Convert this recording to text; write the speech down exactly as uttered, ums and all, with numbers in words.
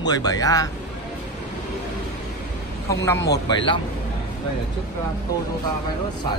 mười bảy A không năm một bảy năm. Đây là chiếc Toyota Vios xả.